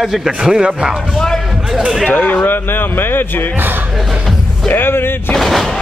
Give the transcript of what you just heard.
Magic to clean up house. I tell you right now, Magic. Evan and Jimmy.